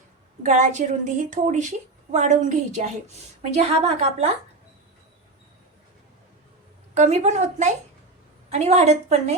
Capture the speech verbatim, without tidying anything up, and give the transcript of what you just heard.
गळाची रुंदी ही थोडीशी वाढवून घ्यायची आहे, म्हणजे हा भाग आपला कमी पण होत नाही आणि वाढत पण नाही.